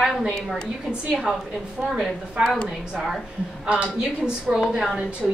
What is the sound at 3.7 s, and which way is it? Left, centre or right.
Speech, right.